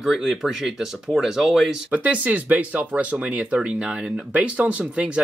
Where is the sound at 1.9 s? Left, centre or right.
Right.